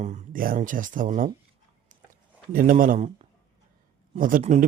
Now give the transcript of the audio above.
ధ్యానం చేస్తూ ఉన్నాం. నిన్న మనం మొదటి నుండి